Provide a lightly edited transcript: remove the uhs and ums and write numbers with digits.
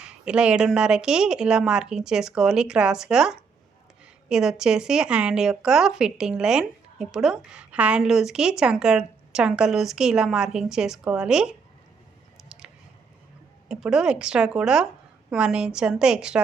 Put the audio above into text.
ఇలా 7.5కి ఇలా మార్కింగ్ చేసుకోవాలి క్రాస్గా. ఇది వచ్చేసి హ్యాండ్ యొక్క ఫిట్టింగ్ లైన్. ఇప్పుడు హ్యాండ్ లూజ్కి చంక లూజ్కి ఇలా మార్కింగ్ చేసుకోవాలి. ఇప్పుడు ఎక్స్ట్రా కూడా 1 ఇంచ్ అంతా ఎక్స్ట్రా.